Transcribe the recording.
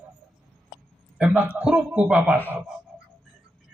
એમના ખૂબ કૃપાપાત્ર.